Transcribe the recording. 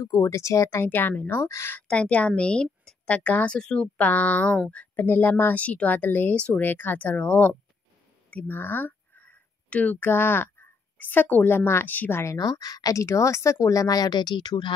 ကိုတစ်ချက်တိုင်းပြမယ်နော်။တိုင်းပြမယ်။တကားစုစုပေါင်းဘယ်နှလက်မရှိသွားသလဲဆိုတဲ့အခါကျတော့ဒီမှာသူက19လက်မရှိပါတယ်နော်။အဲ့ဒီတော့19လက်မရောက်တဲ့အထိထိုးထား။